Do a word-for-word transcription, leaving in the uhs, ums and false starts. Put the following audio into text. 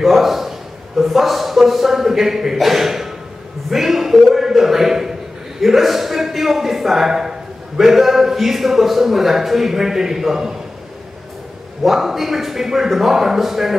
Because the first person to get patent will hold the right irrespective of the fact whether he is the person who has actually invented it or not. One thing which people do not understand.